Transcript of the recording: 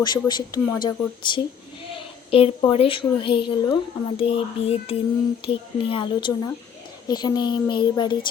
বসে বসে একটু মজা করছি। এরপরে শুরু হয়ে গেল আমাদের বিয়ের দিন ঠিক নিয়ে আলোচনা। এখানে মেয়ের বাড়ি।